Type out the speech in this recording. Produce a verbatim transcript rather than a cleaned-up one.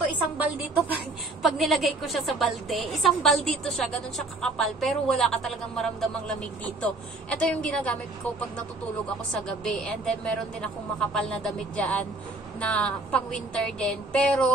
Isang balde to pag, pag nilagay ko siya sa balde. Isang balde to siya, ganun siya kakapal. Pero wala ka talagang maramdamang lamig dito. Ito yung ginagamit ko pag natutulog ako sa gabi. And then meron din akong makapal na damit dyan na pang winter din. Pero